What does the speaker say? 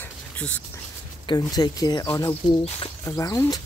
Just go and take you on a walk around.